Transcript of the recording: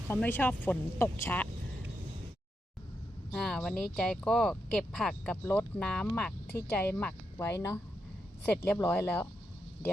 เขาไม่ชอบฝนตกชะ วันนี้ใจก็เก็บผักกับรดน้ำหมักที่ใจหมักไว้เนาะ เสร็จเรียบร้อยแล้ว